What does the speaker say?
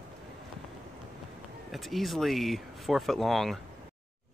It's easily 4 foot long.